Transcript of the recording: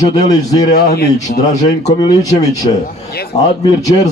Delić, Zire Ahmić, Draženko Milićević, Admir.